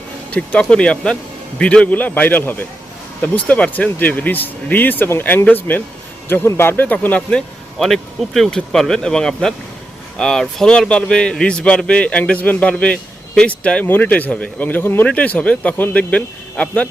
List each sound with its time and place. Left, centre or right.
0.3 s a man's voice: left
6.8 s speech: left
7.3 s a man's voice: centre; by 15.0 s left
15.0 s speech: left